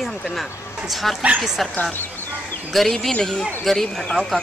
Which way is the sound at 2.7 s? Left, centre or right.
Centre.